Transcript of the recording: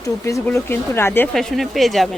Two পিসগুলো কিন্তু রাদিয়া ফ্যাশনে পেয়ে যাবেন।